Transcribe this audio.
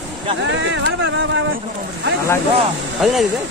நல்லா.